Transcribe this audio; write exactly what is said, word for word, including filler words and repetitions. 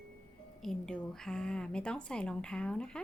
เอ็นดูค่ะ ไม่ต้องใส่รองเท้านะคะ